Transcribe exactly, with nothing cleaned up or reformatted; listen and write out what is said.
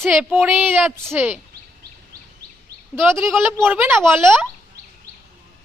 পড়েই যাচ্ছে। দৌড়াদৌড়ি করলে পড়বে না বলো?